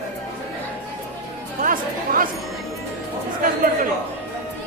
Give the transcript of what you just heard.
Fast fast discuss ಮಾಡ್ಕೊಳ್ಳಿ.